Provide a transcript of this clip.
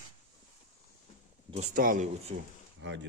Достали оцю гадіну.